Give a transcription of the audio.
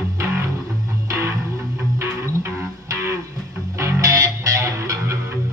(no speech)